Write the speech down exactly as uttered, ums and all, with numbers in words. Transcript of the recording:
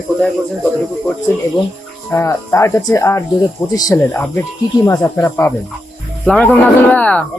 কোথায় করছেন, কতটুকু করছেন এবং আহ, তার কাছে আর দু হাজার পঁচিশ সালের আপডেট কি কি মাছ আপনারা পাবেন। আসসালামু আলাইকুম নাজমুল ভাইয়া।